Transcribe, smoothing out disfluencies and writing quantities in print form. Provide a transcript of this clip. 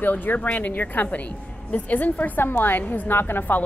Build your brand and your company. This isn't for someone who's not going to follow.